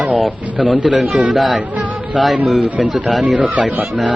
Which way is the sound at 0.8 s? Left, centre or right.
Right.